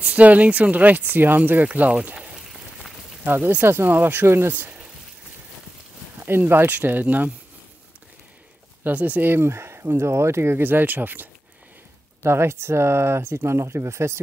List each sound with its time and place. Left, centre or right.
0.0 s speech: right
3.6 s speech: right
4.5 s speech: right
6.2 s speech: right
6.7 s speech: right
8.8 s speech: right
9.2 s speech: right
12.2 s speech: right